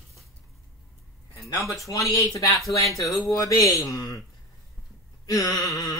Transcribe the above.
And number 28's about to enter. Who will it be?